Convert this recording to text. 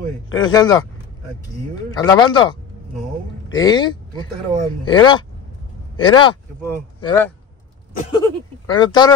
Güey. ¿Qué estás haciendo? Aquí, güey. ¿Estás grabando? No, güey. ¿Sí? Tú estás grabando. Era. Era. ¿Qué puedo? Era. ¿Cuál?